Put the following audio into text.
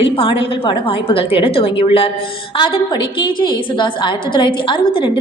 பாடல்கள் பாட வாய்ப்புகள் தேட துவங்கியுள்ளார். அதன்படி KJ Yesudas 1962.